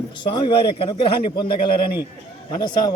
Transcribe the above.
స్వామివారి యొక్క అనుగ్రహాన్ని పొందగలరని మనసా.